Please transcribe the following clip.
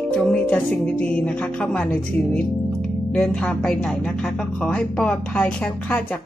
จงมีแต่สิ่งดีๆนะคะ เข้ามาในชีวิต เดินทางไปไหนนะคะ ก็ขอให้ปลอดภัยแคล้วคลาดจาก